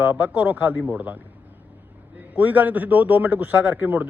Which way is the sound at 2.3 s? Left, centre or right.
Right.